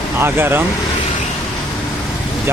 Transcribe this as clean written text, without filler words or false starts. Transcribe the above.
Agaram.